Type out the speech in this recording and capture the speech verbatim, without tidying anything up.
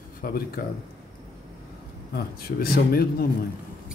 Fabricado. Ah, deixa eu ver se é o mesmo tamanho.